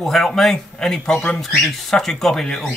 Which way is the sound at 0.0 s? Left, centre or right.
Centre.